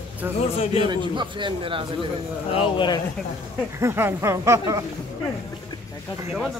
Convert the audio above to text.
نور صاحب بیا ګورو. فین مې راغلی دی. او ګوره.